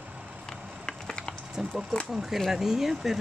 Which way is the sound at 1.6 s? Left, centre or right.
Centre.